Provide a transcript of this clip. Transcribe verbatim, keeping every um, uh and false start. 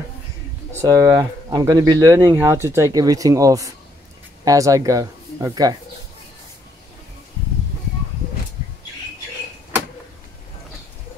So uh, I'm gonna be learning how to take everything off as I go. Okay.